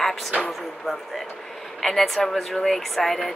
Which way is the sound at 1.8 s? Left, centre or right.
Centre.